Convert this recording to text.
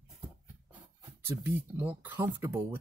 To be more comfortable with